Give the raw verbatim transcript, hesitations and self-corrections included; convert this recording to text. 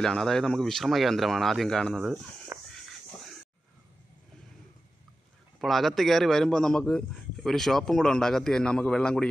അതായത് നമുക്ക് വിശ്രമ കേന്ദ്രമാണ് ആദ്യം കാണുന്നത്. അപ്പോൾ അകത്ത് കയറി വരുമ്പോൾ നമുക്ക് ഒരു ഷോപ്പും കൂടെ ഉണ്ട്. അകത്ത് തന്നെ നമുക്ക് വെള്ളം കുടി.